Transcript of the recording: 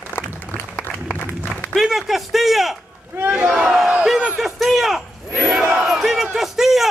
Viva Castilla! Viva! Viva Castilla! Viva! Viva Castilla!